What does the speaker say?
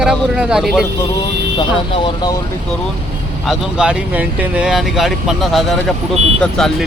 पूर्ण झालेली. बडबड करून, सगळ्यांना ओरडाओरडी करून अजून गाडी मेंटेन आहे आणि गाडी 50,000च्या पुढे सुद्धा चाललेली.